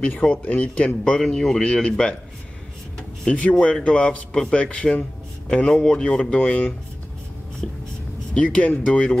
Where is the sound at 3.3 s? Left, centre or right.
Left.